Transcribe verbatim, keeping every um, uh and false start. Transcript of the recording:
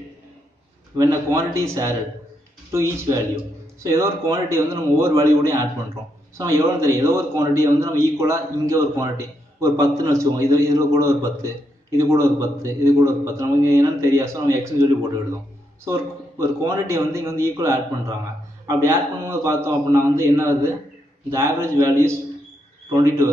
When a quantity is added to each value. So ஏதோ ஒரு quantity வந்து நம்ம ஒவ்வொரு வேல்யூ கூடயும் ஆட் பண்ணுறோம். ஸோ நம்ம எவ்வளோன்னு தெரியும், ஏதோ ஒரு குவான்டிட்டியை வந்து நம்ம ஈக்குவலாக இங்கே ஒரு குவான்டிட்டி ஒரு பத்துன்னு வச்சுக்கோங்க. இது இதில் கூட ஒரு பத்து, இது கூட ஒரு பத்து, இது கூட ஒரு பத்து. நமக்கு என்னென்னு தெரியாது. ஸோ நம்ம எக்ஸ்னு சொல்லி போட்டு விடுதோம். ஸோ ஒரு ஒரு குவான்டிட்டியை வந்து இங்கே வந்து ஈக்குவலாக ஆட் பண்ணுறாங்க. அப்படி ஆட் பண்ணும்போது பார்த்தோம் அப்படின்னா வந்து என்ன ஆகுது, இந்த average value is twenty two.